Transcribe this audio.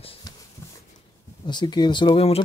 Así que se lo voy a mostrar.